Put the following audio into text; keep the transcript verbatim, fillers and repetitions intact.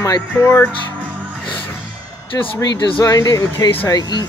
My porch. Just redesigned it in case I eat.